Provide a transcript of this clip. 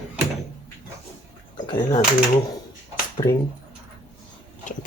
Tanggalin natin yung spring. Tsaka.